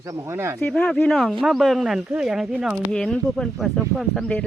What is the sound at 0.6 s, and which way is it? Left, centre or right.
Speech, centre.